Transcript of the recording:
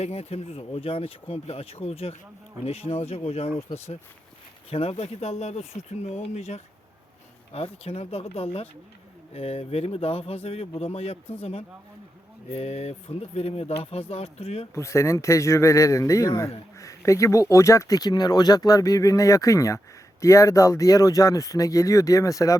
Yine temiz olacak. Ocağın içi komple açık olacak. Güneşini alacak ocağın ortası. Kenardaki dallarda sürtünme olmayacak. Artık kenardaki dallar verimi daha fazla veriyor. Budama yaptığın zaman fındık verimini daha fazla arttırıyor. Bu senin tecrübelerin değil mi? Yani. Peki bu ocak dikimleri, ocaklar birbirine yakın ya. Diğer dal diğer ocağın üstüne geliyor diye mesela.